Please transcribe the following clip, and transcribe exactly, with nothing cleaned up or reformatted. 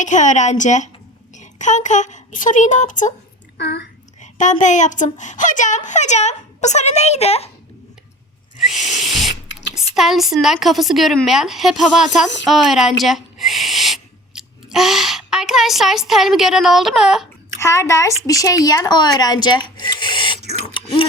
Öğrenci. Kanka, bu soruyu ne yaptın? A. Ben B yaptım. Hocam, hocam, bu soru neydi? Stanley'sinden kafası görünmeyen, hep hava atan o öğrenci. Ah, arkadaşlar, Stanley'mi gören oldu mu? Her ders bir şey yiyen o öğrenci.